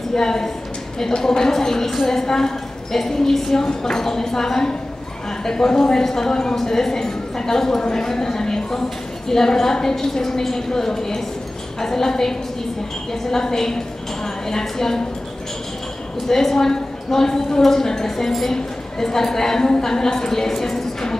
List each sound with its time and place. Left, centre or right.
0.1 s a woman's voice: centre
16.3 s a woman's voice: centre